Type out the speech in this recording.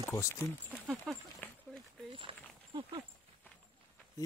Kostim.